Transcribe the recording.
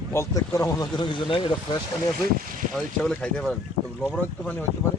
মলত্যাগ করার মতো কোনো কিছু নাই, এটা ফ্রেশ পানি আছে, আর ইচ্ছা করলে খাইতে পারেন। তবে লবণাক্ত পানি হইতে পারে।